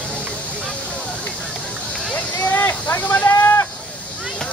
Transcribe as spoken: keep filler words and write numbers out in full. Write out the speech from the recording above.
最後まで。